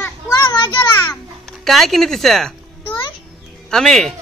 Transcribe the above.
কাই কিনে দিছে? আমি।